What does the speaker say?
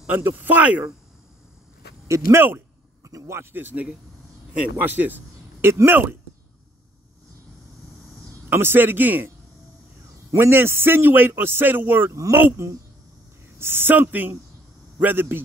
Under fire, it melted. Watch this, nigga. Hey, watch this. It melted. I'm going to say it again. When they insinuate or say the word molten, something, whether it be